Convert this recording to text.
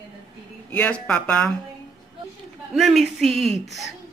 Yes, Papa. Let me see it.